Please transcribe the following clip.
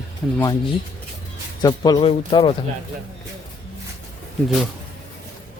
હનુમાનજી. ચપ્પલ હોય ઉતારો તમે. જો.